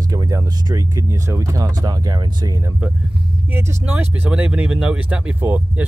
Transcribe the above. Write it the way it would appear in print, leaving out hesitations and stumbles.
Going down the street, couldn't you? So we can't start guaranteeing them. But yeah, just nice bits. I haven't even noticed that before.